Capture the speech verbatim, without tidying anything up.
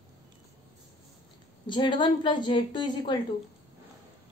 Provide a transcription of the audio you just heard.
Z one plus Z two is equal to.